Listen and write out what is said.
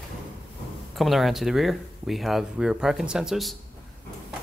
Coming around to the rear, we have rear parking sensors.